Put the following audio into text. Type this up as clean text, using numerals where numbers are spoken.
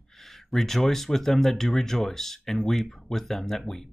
Rejoice with them that do rejoice, and weep with them that weep.